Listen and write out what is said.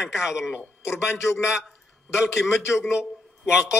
Ka hadalno, qurbaan joognaa, dalkii ma joogno, waa.